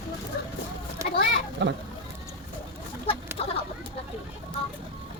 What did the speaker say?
아, 뭐해? 잠깐만.